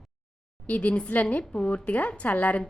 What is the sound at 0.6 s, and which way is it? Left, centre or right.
A woman's voice, left.